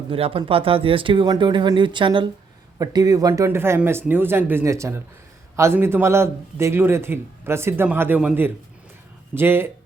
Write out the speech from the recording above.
आपण पाहत आहात STV 125 news channel व TV 125 MS news and business channel. आज मी तुम्हाला देगलूर येथील प्रसिद्ध महादेव मंदिर जे